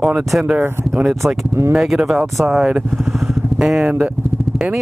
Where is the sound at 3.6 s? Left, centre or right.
Centre.